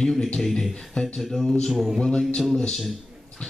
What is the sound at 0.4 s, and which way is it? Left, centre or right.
Speech, centre.